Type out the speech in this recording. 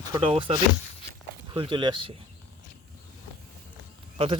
ছোট অবস্থাতেই ফুল চলে আসছে। অথচ।